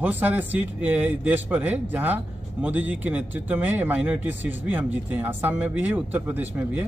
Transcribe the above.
बहुत सारे सीट देश पर है जहां मोदी जी के नेतृत्व में माइनॉरिटी सीट्स भी हम जीते हैं। आसाम में भी है, उत्तर प्रदेश में भी है।